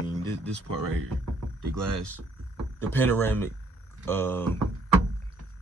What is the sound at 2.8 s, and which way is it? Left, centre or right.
Speech, centre.